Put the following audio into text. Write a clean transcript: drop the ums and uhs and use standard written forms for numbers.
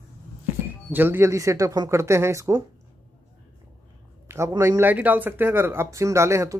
जल्दी जल्दी सेटअप हम करते हैं इसको। आप अपना ईमेल आईडी डाल सकते हैं अगर आप सिम डाले हैं तो।